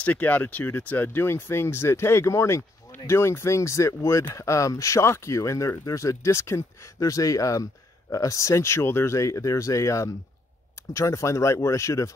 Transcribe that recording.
Attitude. It's doing things that, hey, good morning. Morning. Doing things that would shock you. And there's a essential, there's a I'm trying to find the right word. I should have